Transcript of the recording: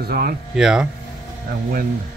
Is on. Yeah. And when